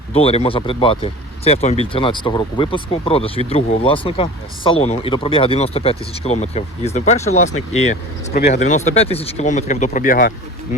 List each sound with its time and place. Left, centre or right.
0.1 s speech: centre